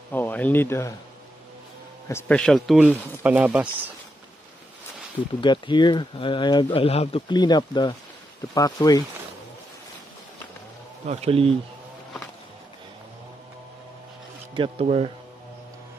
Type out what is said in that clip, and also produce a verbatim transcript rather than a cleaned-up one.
Oh, I'll need a, a special tool, a panabas, to, to get here. I, I have, I'll have to clean up the, the pathway to actually get to where.